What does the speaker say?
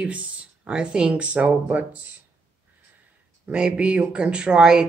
I think so, but maybe you can try it.